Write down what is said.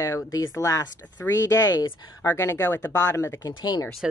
These last 3 days are going to go at the bottom of the container. So